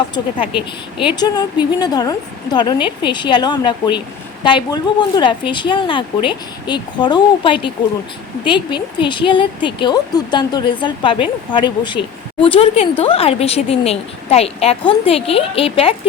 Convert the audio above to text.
চকচকে থাকে। এর জন্য বিভিন্ন ধরনের ফেসিয়ালও আমরা করি। তাই বলবো বন্ধুরা, ফেসিয়াল না করে এই ঘরোয়া উপায়টি করুন, দেখবেন ফেসিয়ালের থেকেও দুর্দান্ত রেজাল্ট পাবেন ঘরে বসেই। পুজোর কিন্তু আর বেশি দিন নেই, তাই এখন থেকেই এই প্যাকটি।